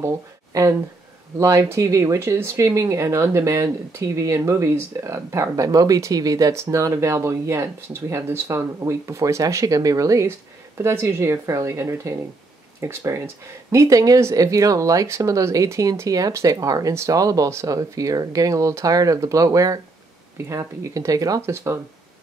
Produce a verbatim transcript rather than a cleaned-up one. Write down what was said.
And live T V, which is streaming and on-demand T V and movies, uh, powered by Mobi T V. That's not available yet since we have this phone a week before it's actually gonna be released, but that's usually a fairly entertaining experience. Neat thing is, if you don't like some of those A T and T apps, they are installable. So if you're getting a little tired of the bloatware, be happy. You can take it off this phone.